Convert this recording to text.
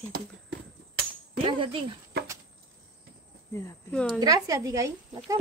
Gracias, diga. Gracias, diga ahí. Acá.